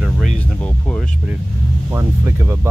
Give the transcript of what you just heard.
A reasonable push, but if one flick of a